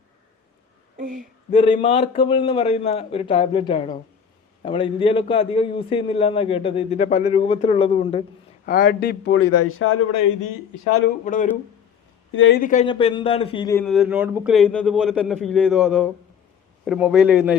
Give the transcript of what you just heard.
ഇത് റിമാർക്കബിൾ എന്ന് പറയുന്ന ഒരു ടാബ്ലറ്റ് ആണോ? നമ്മുടെ ഇന്ത്യയിലൊക്കെ അധികം യൂസ് ചെയ്യുന്നില്ല എന്നാണ് കേട്ടത്. ഇതിന്റെ പല രൂപത്തിലുള്ളതുകൊണ്ട് അടിപൊളി. ഇതാ ഇശാലു ഇവിടെ എഴുതി. ഇശാലു ഇവിടെ വരൂ. ഇത് എഴുതി കഴിഞ്ഞപ്പോൾ എന്താണ് ഫീൽ ചെയ്യുന്നത്? ഒരു നോട്ട്ബുക്കിൽ എഴുതുന്നത് പോലെ തന്നെ ഫീൽ ചെയ്തോ അതോ ഒരു മൊബൈൽ എഴുതുന്ന?